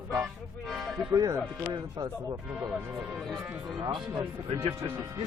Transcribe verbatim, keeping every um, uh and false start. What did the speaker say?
Tylko jeden, tylko jeden palec złap na dole. No dobra. Będzie wcześniej.